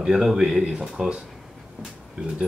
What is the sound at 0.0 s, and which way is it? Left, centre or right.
Speech, centre.